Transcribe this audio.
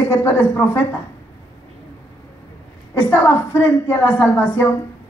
Que tú eres profeta. Estaba frente a la salvación.